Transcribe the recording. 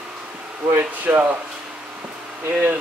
which is